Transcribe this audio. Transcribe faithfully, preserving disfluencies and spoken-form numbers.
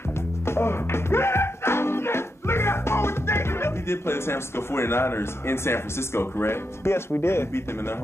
Uh, look at that. We did play the San Francisco forty-niners in San Francisco, correct? Yes, we did. We beat them in their